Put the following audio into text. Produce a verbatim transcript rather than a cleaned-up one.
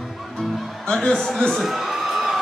Uh, yes, listen.